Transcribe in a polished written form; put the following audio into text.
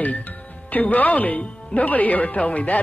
Tuboni? Nobody ever told me that.